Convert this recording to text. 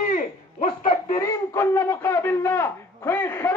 مستکبرین کُن لہ مقابل لہ کھوے خلق